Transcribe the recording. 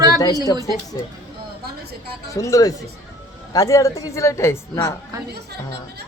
টাইসটা ফুটছে, সুন্দর হয়েছে। কাজে আড়তে কি ছিল টাইস না? হ্যাঁ।